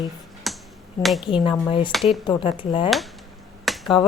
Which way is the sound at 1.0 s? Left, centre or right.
Centre.